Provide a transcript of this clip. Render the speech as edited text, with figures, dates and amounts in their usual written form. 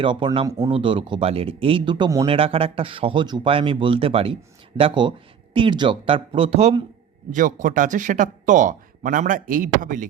এর অপর নাম অনুদৈর্ঘ্য বালিয়াড়ি। এই দুটো মনে রাখার একটা সহজ উপায় আমি বলতে পারি। দেখো, তির্যক, তার প্রথম যে অক্ষরটা আছে সেটা ত, মানে আমরা এইভাবে লিখি।